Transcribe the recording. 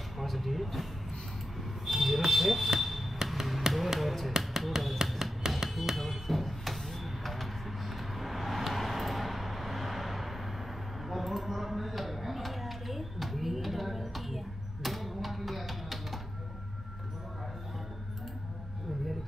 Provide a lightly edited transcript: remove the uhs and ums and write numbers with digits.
5 digit 06 266 266 266 266। PRAVEEN।